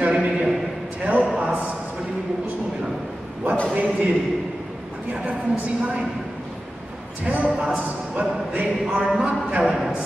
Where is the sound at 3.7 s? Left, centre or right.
Right.